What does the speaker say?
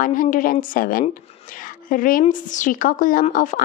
107, RIMS Srikakulam of